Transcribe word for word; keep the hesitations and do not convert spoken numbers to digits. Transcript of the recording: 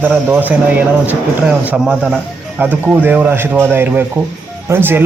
ಥರ ದೋಸೆನ ಏನಾದ್ರು ಒಂದು ಸಿಕ್ಬಿಟ್ರೆ ಒಂದು ಸಮಾಧಾನ. ಅದಕ್ಕೂ ದೇವರ ಆಶೀರ್ವಾದ ಇರಬೇಕು ಫ್ರೆಂಡ್ಸ್. ಎಲ್ಲ.